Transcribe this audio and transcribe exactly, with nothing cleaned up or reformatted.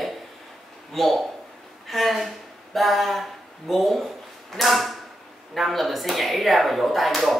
Một, hai, ba, bốn, năm. Năm là mình sẽ nhảy ra và vỗ tay vô.